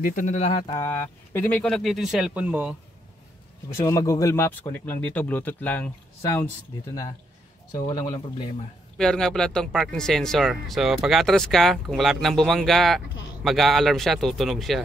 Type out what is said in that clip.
Dito na lahat. Pwede may connect dito yung cellphone mo. Kung gusto mo mag Google Maps, connect lang dito, Bluetooth lang, sounds, dito na. So walang problema. Meron nga pala itong parking sensor. So pag atras ka, kung malapit nang bumangga, mag-a-alarm siya, tutunog siya.